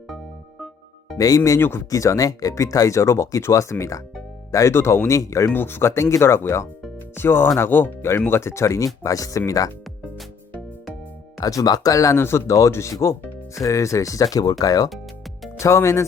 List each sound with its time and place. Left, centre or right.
1.1 s speech: left
1.5 s speech: left
1.9 s speech: left
5.5 s speech: left
11.3 s speech: left
14.8 s music: centre
15.5 s speech: left